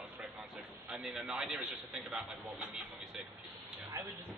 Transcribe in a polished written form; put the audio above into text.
Correct answer. I mean, and the idea is just to think about like what we mean when we say computer. Yeah. I would just